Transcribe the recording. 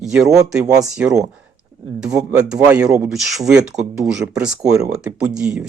Єро, Тейваз, Єро. Два Єро будуть швидко дуже прискорювати події.